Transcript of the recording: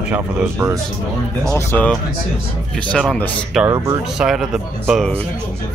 Watch out for those birds. Also, if you sit on the starboard side of the boat,